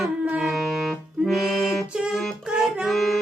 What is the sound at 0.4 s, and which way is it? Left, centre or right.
Music, centre.